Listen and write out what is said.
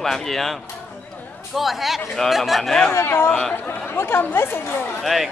Làm gì ha? Go ahead. Rồi làm mạnh ha. We'll come visit you. Đây.